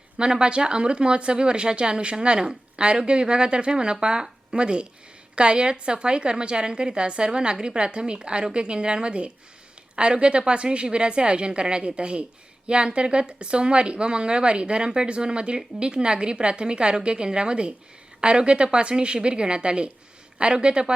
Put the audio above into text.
मनपाच्या अमृत महोत्सवी वर्षाच्या अनुषंगानं आरोग्य विभागातर्फे मनपामध्ये कार्यरत सफाई कर्मचाऱ्यांकरिता सर्व नागरी प्राथमिक आरोग्य केंद्रांमध्ये आरोग्य तपासणी शिबिराचे आयोजन करण्यात येत आहे. या अंतर्गत सोमवारी व मंगळवारी धरमपेठ झोनमधील डीक नागरी प्राथमिक आरोग्य केंद्रामध्ये आरोग्य तपासणी शिबिर घेण्यात आले. आरोग्य तपासणी.